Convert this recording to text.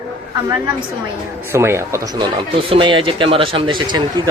আমার নাম সুমাইয়া। সুমাইয়া, কত সুন্দর নাম। তো সুমাইয়া, এই যে ক্যামেরার সামনে এসেছেন, কি